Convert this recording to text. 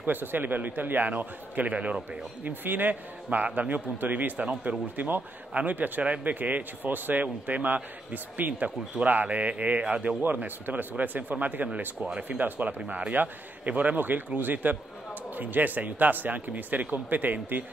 Questo sia a livello italiano che a livello europeo. Infine, ma dal mio punto di vista non per ultimo, a noi piacerebbe che ci fosse un tema di spinta culturale e di awareness sul tema della sicurezza informatica nelle scuole, fin dalla scuola primaria, e vorremmo che il Clusit spingesse, aiutasse anche i ministeri competenti.